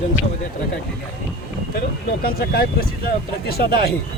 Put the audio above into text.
जनसंवाद यात्रा काढलेली आहे, तर लोकांचा काय प्रतिसाद आहे?